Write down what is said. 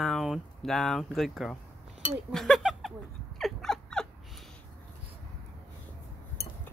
Down, down. Good girl. Wait, Mommy. Wait.